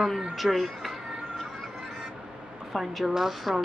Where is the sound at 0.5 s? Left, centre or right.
Centre.